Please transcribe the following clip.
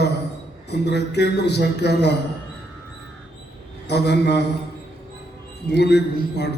ಅಂದರೆ ಕೇಂದ್ರ ಸರ್ಕಾರ ಅದನ್ನು ಮೂಲೆ ಗುಂಪು.